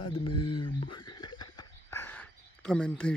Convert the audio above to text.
Mesmo. Também não tem.